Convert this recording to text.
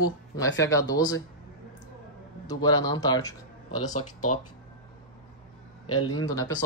Um FH12 do Guaraná Antarctica. Olha só que top. É lindo, né, pessoal?